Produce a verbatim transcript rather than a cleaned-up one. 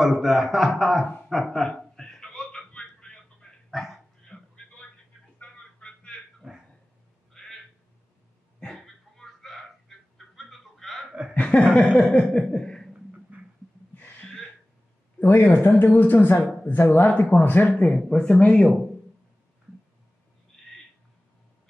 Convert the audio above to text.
Volta. Stavolta tu hai fregato me, tu hai fregato. Vedo anche il capitano del quartetto. Eh? Come, come estás? ¿Te, te puedo tocar? Oye, bastante gusto en sal- saludarte y conocerte por este medio.